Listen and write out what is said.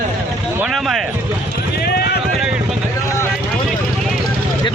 કોનામાં હે?